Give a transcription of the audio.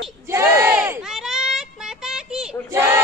जय. भारत माता की जय.